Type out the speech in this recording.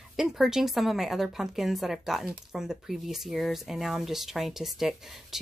Been purging some of my other pumpkins that I've gotten from the previous years, and now I'm just trying to stick to